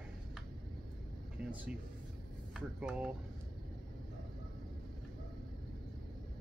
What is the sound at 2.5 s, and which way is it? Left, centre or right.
Speech, centre.